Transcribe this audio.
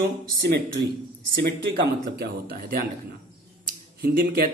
Symmetry, symmetry का मतलब क्या होता है, ध्यान रखना। हिंदी में कहते